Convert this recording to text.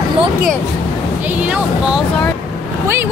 Look it. Hey, do you know what balls are? Wait.